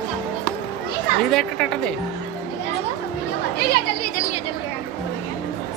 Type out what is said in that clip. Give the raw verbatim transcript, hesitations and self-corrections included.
হৃদয়, একটা টাটা দে। জলদি জলদি জলদি।